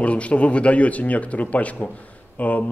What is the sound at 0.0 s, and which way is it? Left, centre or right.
A man's voice, left.